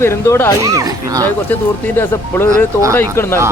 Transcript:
പെരുന്തോടായിന്. പിന്നെ കുറച്ച് ദൂരത്തിന്റെ ഇപ്പോഴും ഒരു തോടായിക്കണം.